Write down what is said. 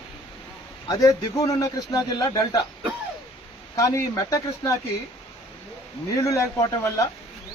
అదే దిగువనున్న కృష్ణా జిల్లా డెల్టా. కానీ ఈ మెట్ట కృష్ణాకి నీళ్లు లేకపోవటం వల్ల